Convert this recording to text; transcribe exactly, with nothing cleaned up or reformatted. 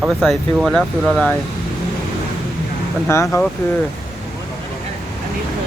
เอาไปใส่ฟิวส์มาแล้วฟิวส์ละลาย ปัญหาเขาก็คือ อันนี้